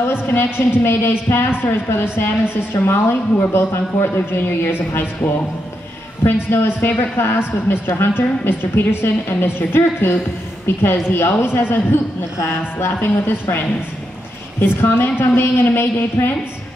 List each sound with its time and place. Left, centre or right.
0.1 s a woman's voice: left
6.5 s a woman's voice: left
14.6 s a woman's voice: left